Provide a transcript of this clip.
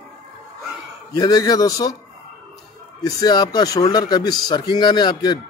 ये देखिए दोस्तों, इससे आपका शोल्डर कभी सरकेगा नहीं आपके।